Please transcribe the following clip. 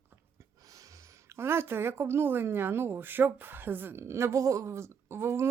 Знаєте, як обнулення, ну, щоб не було.